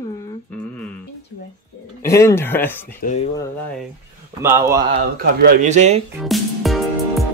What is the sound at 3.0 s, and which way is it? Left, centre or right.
Speech, left.